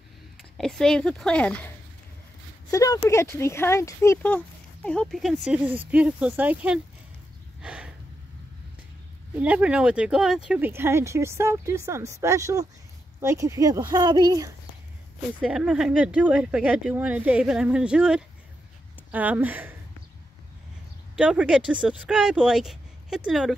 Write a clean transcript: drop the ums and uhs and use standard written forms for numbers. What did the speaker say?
I saved the plant. So don't forget to be kind to people. I hope you can see this as beautiful as I can. You never know what they're going through. Be kind to yourself. Do something special. Like if you have a hobby. You say, I don't know how I'm going to do it. If I got to do one a day, but I'm going to do it. Don't forget to subscribe, like, hit the notification.